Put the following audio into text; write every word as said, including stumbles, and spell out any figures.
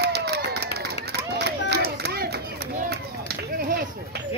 Way to hustle.